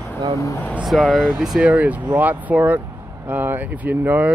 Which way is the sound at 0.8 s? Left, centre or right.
Centre.